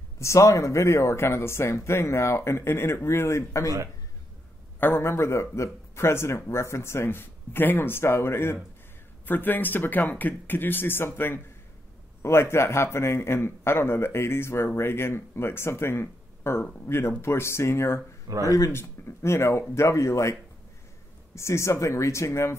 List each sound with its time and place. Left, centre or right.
0.2 s speech: left
4.7 s speech: left
9.2 s speech: left
18.3 s speech: right
18.7 s speech: left
21.4 s speech: left